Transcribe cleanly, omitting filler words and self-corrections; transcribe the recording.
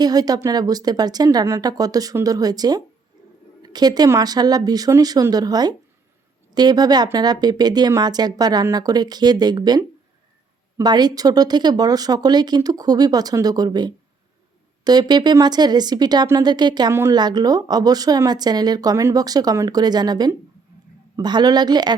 হয়তো আপনারা বুঝতে পারছেন রান্নাটা কত সুন্দর হয়েছে। খেতে মাশাআল্লাহ ভীষণই সুন্দর হয়। তো এভাবে আপনারা পেঁপে দিয়ে মাছ একবার রান্না করে খেয়ে দেখবেন, বাড়ির ছোট থেকে বড় সকলেই কিন্তু খুবই পছন্দ করবে। তো এই পেঁপে মাছের রেসিপিটা আপনাদেরকে কেমন লাগলো অবশ্যই আমার চ্যানেলের কমেন্ট বক্সে কমেন্ট করে জানাবেন। ভালো লাগলে।